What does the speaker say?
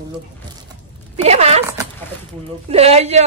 Piye, Mas? Apa dibuluk? Lah iya.